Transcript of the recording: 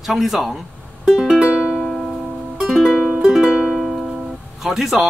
ช่องที่ 2 คอร์ดที่